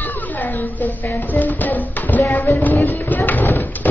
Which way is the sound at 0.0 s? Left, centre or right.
Left.